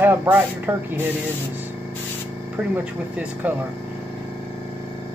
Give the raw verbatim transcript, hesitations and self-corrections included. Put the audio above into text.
How bright your turkey head is is pretty much with this color.